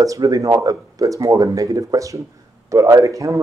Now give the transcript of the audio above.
That's really not that's more of a negative question. But I had a camera.